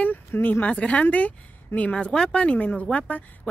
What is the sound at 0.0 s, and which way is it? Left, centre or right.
Speech, left.